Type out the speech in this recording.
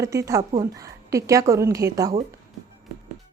ती थापून टिक्क्या करून घेत आहोत.